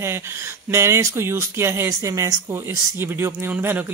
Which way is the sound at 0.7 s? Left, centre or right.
Right.